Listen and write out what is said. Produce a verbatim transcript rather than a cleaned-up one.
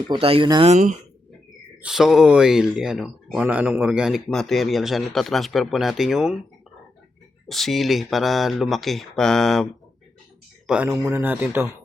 Po tayo ng soil. Yan o. Kung ano-anong organic material. Saan itatransfer po natin yung sili para lumaki. Pa, paano muna natin to.